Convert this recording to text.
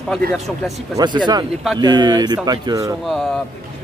Je parle des versions classiques parce qu'il y a Ouais, c'est ça. les packs Les packs, qui sont.